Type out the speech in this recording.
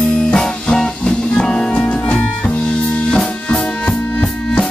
(no speech)